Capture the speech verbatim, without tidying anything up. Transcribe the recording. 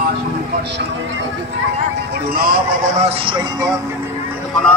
Sankarshana Varun পবনশ্চৈব। Dhana.